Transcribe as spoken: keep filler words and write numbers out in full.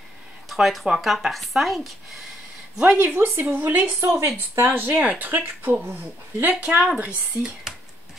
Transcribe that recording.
trois et trois quarts par cinq. Voyez-vous, si vous voulez sauver du temps, j'ai un truc pour vous. Le cadre ici,